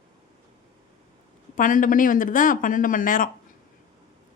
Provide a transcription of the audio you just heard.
12 மணி வந்துடுதா? 12 மணி நேரம்.